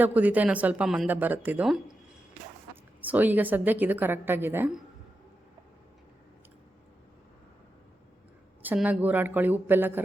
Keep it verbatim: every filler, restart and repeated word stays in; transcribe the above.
ಕುದೀತಾ ಇನ್ನೊಂದು ಸ್ವಲ್ಪ ಮಂದ ಬರುತ್ತಿದ್ದು. ಸೊ ಈಗ ಸದ್ಯಕ್ಕೆ ಇದು ಕರೆಕ್ಟಾಗಿದೆ. ಚೆನ್ನಾಗಿ ಗೂರಾಡ್ಕೊಳ್ಳಿ, ಉಪ್ಪೆಲ್ಲ ಕರ್.